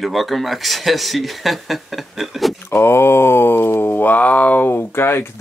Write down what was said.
De wakkermaaksessie. Oh, wauw. Kijk,